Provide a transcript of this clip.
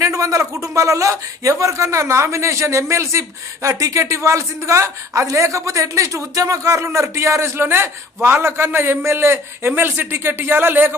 1200 కుటుంబాలలో ఎవరికన్నా nomination MLC ticket ఇవ్వాల్సిందిగా, అది లేకపోతే అట్లీస్ట్ ఉద్యమకారులు ఉన్నారు టీఆర్ఎస్ లోనే, వాళ్ళకన్నా ఎమ్మెల్సీ టికెట్ ఇవ్వాలా. లేకపోతే.